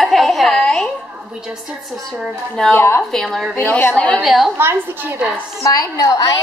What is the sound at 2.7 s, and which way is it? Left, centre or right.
Speech, left.